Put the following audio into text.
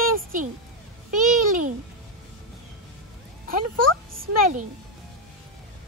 Tasting, feeling, and for smelling.